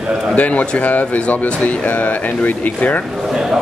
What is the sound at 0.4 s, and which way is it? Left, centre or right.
Speech, left.